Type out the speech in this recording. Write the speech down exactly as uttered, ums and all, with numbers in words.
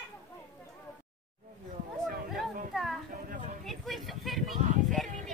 Grotta. Per questo fermi, fermi.